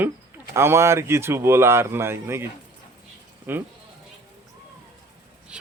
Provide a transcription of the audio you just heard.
আমার কিছু বলার নাই নাকি? হুম।